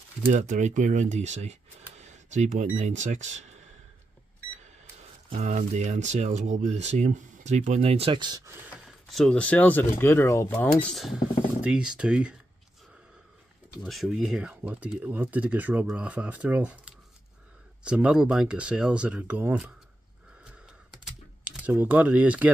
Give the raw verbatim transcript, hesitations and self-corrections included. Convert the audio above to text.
You do that the right way round, do you see? three point nine six. And the end cells will be the same, three point nine six. So the cells that are good are all balanced, but these two, I'll show you here. We'll have to get, we'll have to take this rubber off after all. It's the middle bank of cells that are gone. So what we've got to do is get